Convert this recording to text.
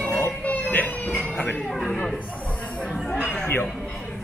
で、食べる。いいよ。